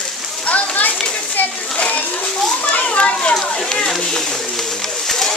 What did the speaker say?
Oh, my Secret Santa day. Oh my God.